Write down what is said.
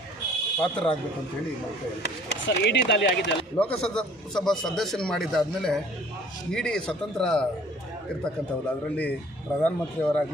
ಪಾತ್ರರಾಗಬೇಕು ಅಂತೇಳಿ ಈ ಮೂಲಕ ಹೇಳ್ತೀನಿ. ಸರ್, ಇಡಿ ದಾಳಿ ಆಗಿದೆ. ಲೋಕಸಭಾ ಸದಸ್ಯನ ಮಾಡಿದ್ದಾದಮೇಲೆ ಇಡಿ ಸ್ವತಂತ್ರ ಇರ್ತಕ್ಕಂಥದ್ದು. ಅದರಲ್ಲಿ ಪ್ರಧಾನಮಂತ್ರಿಯವರಾಗಲಿ.